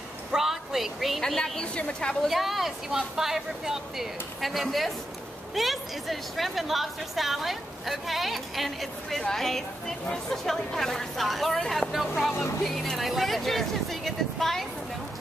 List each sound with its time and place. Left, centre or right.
0.3 s a sound: centre
1.2 s a woman's voice: centre
2.2 s speech: centre